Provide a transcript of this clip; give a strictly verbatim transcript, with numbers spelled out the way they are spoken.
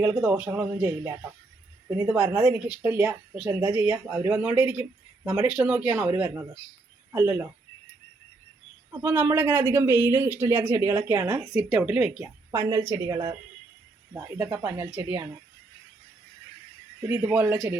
ചെടികൾക്ക് ദോഷങ്ങളൊന്നും ചെയ്യില്ല കേട്ടോ. പിന്നെ ഇത് വരണത് എനിക്കിഷ്ടമില്ല. പക്ഷെ എന്താ ചെയ്യുക, അവർ വന്നുകൊണ്ടേയിരിക്കും. നമ്മുടെ ഇഷ്ടം നോക്കിയാണോ അവർ വരണത്? അല്ലല്ലോ. അപ്പോൾ നമ്മളിങ്ങനെ അധികം വെയിൽ ഇഷ്ടമില്ലാത്ത ചെടികളൊക്കെയാണ് സിറ്റ് ഔട്ടിൽ വെക്കുക. പന്നൽ ചെടികൾ, ഇതാ ഇതൊക്കെ പന്നൽ ചെടിയാണ്. പിന്നെ ഇതുപോലുള്ള ചെടി.